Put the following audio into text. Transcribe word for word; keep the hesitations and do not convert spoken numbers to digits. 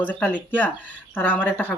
একটা লিখিয়া তারা আমার একটা।